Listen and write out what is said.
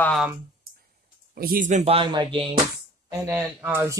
He's been buying my games. And then